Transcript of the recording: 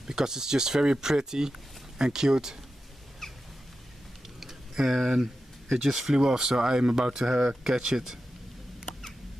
Because it's just very pretty and cute. And it just flew off, so I am about to catch it.